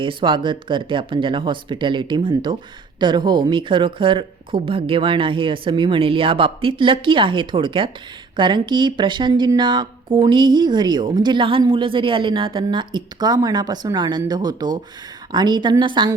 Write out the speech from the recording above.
स्वागत करते, आपण ज्याला हॉस्पिटॅलिटी म्हणतो. तर हो, मी खरोखर खूप भाग्यवान आहे असं मी म्हणेल. या बाबतीत लकी आहे थोडक्यात, कारण की प्रशांतजींना कोणीही घरी येवो, म्हणजे लहान मुलं जरी आले ना, त्यांना इतका मनापासून आनंद होतो आणि त्यांना सांगा.